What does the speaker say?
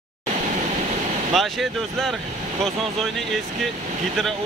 Mana shu do'stlar, Kosonsoyning eski gidro.